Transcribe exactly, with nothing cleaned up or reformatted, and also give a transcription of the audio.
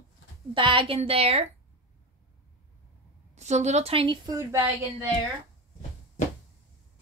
Bag in there. There's a little tiny food bag in there.